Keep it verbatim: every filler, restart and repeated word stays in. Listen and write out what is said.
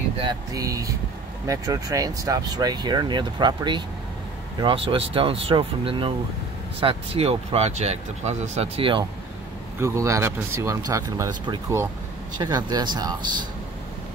That the metro train stops right here near the property. You're also a stone's throw from the new Saltillo project, the Plaza Saltillo. Google that up and see what I'm talking about. It's pretty cool. Check out this house.